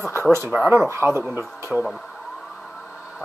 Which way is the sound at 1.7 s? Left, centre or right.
Centre.